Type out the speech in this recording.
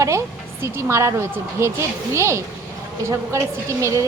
City মারা রয়েছে, ভেজে ধুয়ে প্রেশার কুকারে সিটি মেরে।